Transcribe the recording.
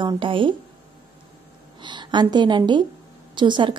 ఉంటాయి. అంతేనండి, చూసారు.